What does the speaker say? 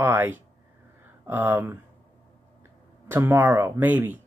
tomorrow, maybe.